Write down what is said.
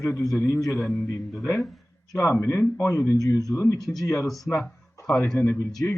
Düzeni incelendiğinde de caminin 17. yüzyılın ikinci yarısına tarihlenebileceği.